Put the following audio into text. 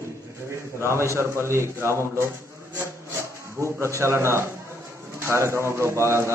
రామేశ్వరపల్లి గ్రామంలో భూ ప్రక్షాళన కార్యక్రమంలో భాగంగా.